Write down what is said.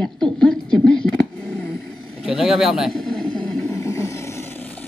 Chuyển sang FM này.